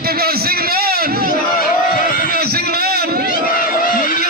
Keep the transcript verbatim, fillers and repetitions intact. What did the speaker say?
Bhagwant Singh Mann, Bhagwant Singh Mann.